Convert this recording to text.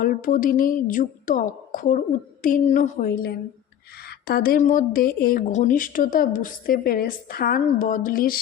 অল্পদিনেই যুক্ত অক্ষর উত্তীর্ণ হইলেন। তাদের মধ্যে এই ঘনিষ্ঠতা বুঝতে পেরে স্থান বদলির।